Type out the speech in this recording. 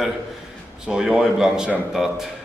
Så har jag ibland känt att